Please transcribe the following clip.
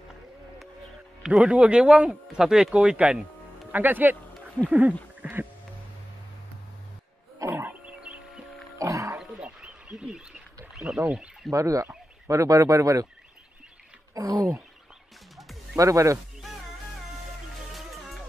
Dua-dua gewang, satu ekor ikan. Angkat sikit. Tak tahu. Bara tak? Bara. Oh. Bara.